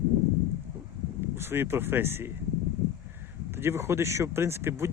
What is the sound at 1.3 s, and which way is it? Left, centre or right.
Speech, right.